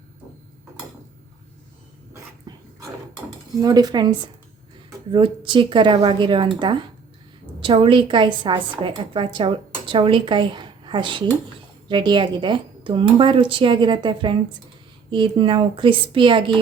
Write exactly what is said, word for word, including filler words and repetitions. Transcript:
ನೋಡಿ ಫ್ರೆಂಡ್ಸ್, ರುಚಿಕರವಾಗಿರುವಂಥ ಚೌಳಿಕಾಯಿ ಸಾಸಿವೆ ಅಥವಾ ಚೌ ಚೌಳಿಕಾಯಿ ಹಸಿ ರೆಡಿಯಾಗಿದೆ. ತುಂಬ ರುಚಿಯಾಗಿರುತ್ತೆ ಫ್ರೆಂಡ್ಸ್. ಇದು ನಾವು ಕ್ರಿಸ್ಪಿಯಾಗಿ.